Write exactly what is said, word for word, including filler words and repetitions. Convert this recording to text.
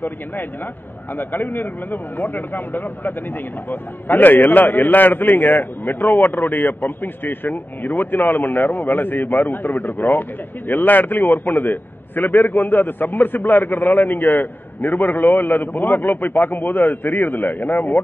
வரைக்கும் என்ன ஆயிடுச்சுன்னா அந்த கழிவு நீர்கள் வந்து மோட்டர் எடுக்காம விட்டா ஃபுல்லா தண்ணி தேங்கிடுச்சு. இப்போ இல்ல, எல்லா எல்லா இடத்துலயும் இங்க மெட்ரோ வாட்டருடைய பம்பிங் ஸ்டேஷன் இருபத்தி நாலு மணி நேரமும் வேலை செய்யுமாறு உத்தரவிட்டிருக்கிறோம். எல்லா இடத்துலயும் ஒர்க் பண்ணுது. சில பேருக்கு வந்து அது சப்மர்சிபிளா இருக்கிறதுனால நீங்க நிருபர்களோ இல்ல அது பொதுமக்களோ போய் பார்க்கும்போது அது தெரியறது இல்ல. ஏன்னா.